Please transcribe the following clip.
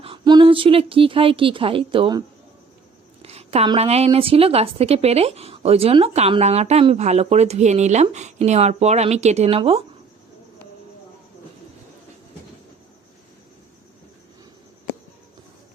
মনে হচ্ছিল কি খাই কি খাই, তো কামরাঙা এনেছিল গাছ থেকে পেরে, ওই জন্য কামরাঙাটা আমি ভালো করে ধুয়ে নিলাম। নেওয়ার পর আমি কেটে নেব।